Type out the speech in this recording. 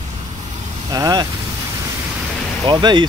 Ah, cova é isso.